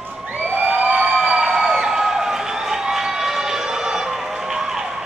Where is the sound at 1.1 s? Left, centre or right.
Right.